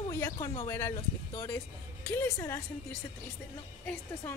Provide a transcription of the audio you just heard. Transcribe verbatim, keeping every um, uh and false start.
Voy a conmover a los lectores? ¿Qué les hará sentirse triste? No, esto es aún.